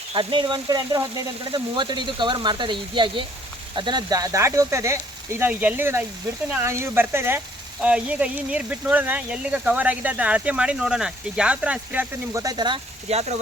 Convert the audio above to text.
15 ಒಂದ್ ಕಡೆ ಅಂದ್ರೆ 15 ಒಂದ್ ಕಡೆ ಅಂದ್ರೆ 30 ಅಡಿ ಇದು ಕವರ್ ಮಾಡ್ತಾ ಇದೆ ಈಸಿಯಾಗಿ. ಅದನ್ನ ದಾಟಿ ಹೋಗ್ತಾ ಇದೆ. ಈಗ ನಾವು ಎಲ್ಲಿಗೆ ನಾವು ಬಿಡ್ತೇನೆ, ಆ ನೀರು ಬರ್ತಾ ಇದೆ. ಈಗ ಈ ನೀರು ಬಿಟ್ಟು ನೋಡೋಣ, ಎಲ್ಲಿಗೆ ಕವರ್ ಆಗಿದೆ ಅದನ್ನ ಅಳತೆ ಮಾಡಿ ನೋಡೋಣ. ಈಗ ಯಾವ ಥರ ಸ್ಪ್ರೇ ಆಗ್ತದೆ ನಿಮ್ಗೆ ಗೊತ್ತಾಯ್ತಲ್ಲ, ಇದು ಯಾವ ಥರ.